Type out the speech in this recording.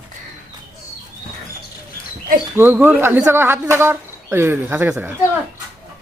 গুড় গুড়, নিচে কর, হাত নিচে কর। ওই খাসে গেছে।